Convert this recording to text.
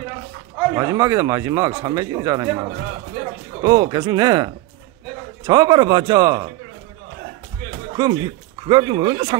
마지막이다, 마지막. 3매진이잖아, 임마. 또 계속 내. 잡아라, 봤자. 그럼, 그거 좀 언제 상.